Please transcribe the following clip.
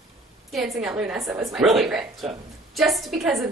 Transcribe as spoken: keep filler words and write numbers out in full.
Dancing at Lughnasa was my Really? favorite. So, Just because of